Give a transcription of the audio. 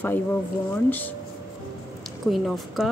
Five of Wands, Queen of Cups.